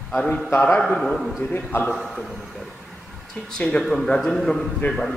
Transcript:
আর ওই তারাগুলো নিজেদের আলোকিত মনে করে। ঠিক সেই রকম রাজেন্দ্র মিত্রের বাড়ি।